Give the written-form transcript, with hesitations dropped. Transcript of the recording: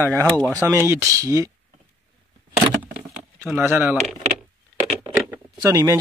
然后往上面一提，就拿下来了。这里面。